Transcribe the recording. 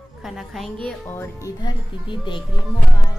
खाना खाएंगे। और इधर दीदी देख रही है मोबाइल।